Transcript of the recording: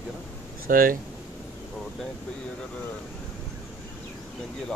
है ना। सही। और टैंक पे ही अगर महंगी।